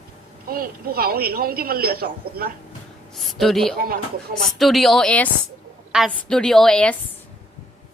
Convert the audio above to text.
ห้องภูเขาเห็นห้องที่มันเหลือสองคนไหม สตูดิ กดเข้ามากดเข้ามา สตูดิโอเอสอ่ะสตูดิโอเอส